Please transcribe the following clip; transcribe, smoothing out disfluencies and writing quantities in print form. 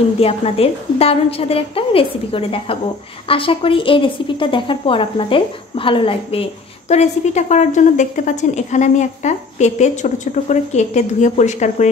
দিয়ে আপনাদের দারুণ স্বাদের একটা রেসিপি করে দেখাবো। আশা করি এই রেসিপিটা দেখার পর আপনাদের ভালো লাগবে। তো রেসিপিটা করার জন্য দেখতে পাচ্ছেন এখানে আমি একটা পেঁপে ছোট ছোট করে কেটে ধুয়ে পরিষ্কার করে।